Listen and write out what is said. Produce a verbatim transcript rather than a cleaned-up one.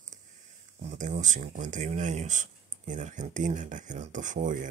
Como tengo cincuenta y un años y en Argentina la gerontofobia.